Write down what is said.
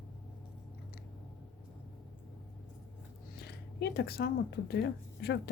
І так само туди жовтенький.